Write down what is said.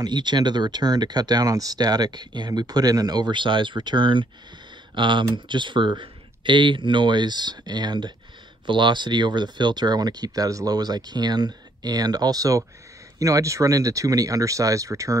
On each end of the return to cut down on static, and we put in an oversized return just for A, noise and velocity over the filter. I want to keep that as low as I can. And also, you know, I just run into too many undersized returns.